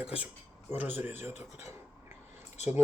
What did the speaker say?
Якось в розрізі отак от. З одної.